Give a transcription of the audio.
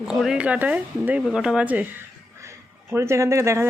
ঘড়ির কাঁটায় দেখবে কটা বাজে, ঘড়িতে এখান থেকে দেখা।